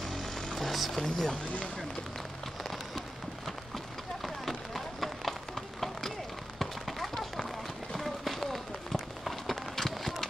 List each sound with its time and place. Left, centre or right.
0.1 s music: centre
0.9 s speech: centre
3.4 s run: centre